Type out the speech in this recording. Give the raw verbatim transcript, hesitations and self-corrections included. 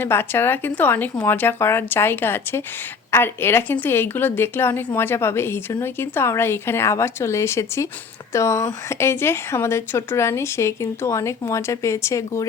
বাচ্চারা কিন্তু অনেক মজা করার জায়গা আছে, আর এরা কিন্তু এইগুলো দেখলে অনেক মজা পাবে, এই জন্যই কিন্তু আমরা এখানে আবার চলে এসেছি। তো এই যে আমাদের ছোট্ট রানী, সে কিন্তু অনেক মজা পেয়েছে ঘুরে।